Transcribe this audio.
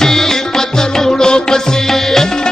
په تروړو پسې.